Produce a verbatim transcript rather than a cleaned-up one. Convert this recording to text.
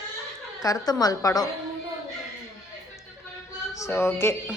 கருத்தம்மாள் படம். So okay.